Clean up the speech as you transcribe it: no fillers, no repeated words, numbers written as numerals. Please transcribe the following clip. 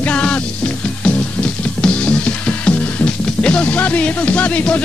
Je to slabý, pořád.